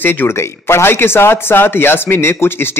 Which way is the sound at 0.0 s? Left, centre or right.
Left.